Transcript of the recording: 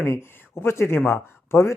ઉપસ્થિતિમાં ભવ્ય.